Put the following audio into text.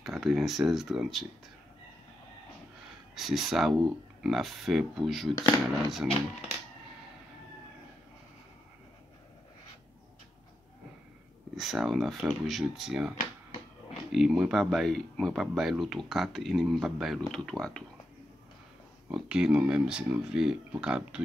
96 38. Se sa ou n ap fè pou jodi an la, zanmi. Se sa ou n ap fè pou jodi an. E mwen pa bay loto 4 e ni mwen pa bay loto 3 tou. Ok, nou menm si nou vle, nou ka.